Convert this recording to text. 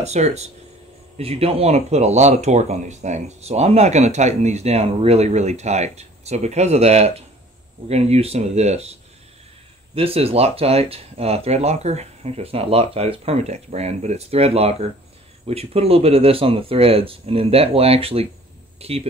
Nutserts is you don't want to put a lot of torque on these things. So I'm not going to tighten these down really, really tight. So because of that, we're going to use some of this. This is Loctite thread locker. Actually, it's not Loctite, it's Permatex brand, but it's thread locker, which you put a little bit of this on the threads, and then that will actually keep